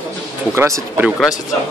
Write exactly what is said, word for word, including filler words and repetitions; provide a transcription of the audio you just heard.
Украсить, приукрасить.